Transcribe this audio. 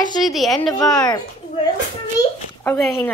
Actually, the end of our... Room for me? Okay, hang on.